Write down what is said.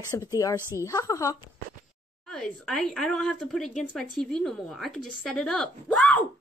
Sympathy RC. Ha ha ha. Guys, I don't have to put it against my TV no more. I can just set it up. Wow!